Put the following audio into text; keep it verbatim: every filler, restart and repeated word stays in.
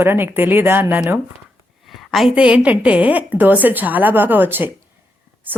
నీకు తెలియదా అన్నాను. అయితే ఏంటంటే దోశలు చాలా బాగా వచ్చాయి.